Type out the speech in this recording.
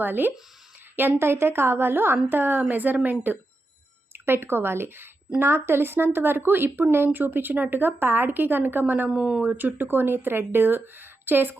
ఎంతైతే కావాలో అంత మెజర్మెంట్ పెట్టుకోవాలి. నాకు తెలిసినంత వరకు ఇప్పుడు నేను చూపించినట్టుగా ప్యాడ్కి కనుక మనము చుట్టుకొని థ్రెడ్.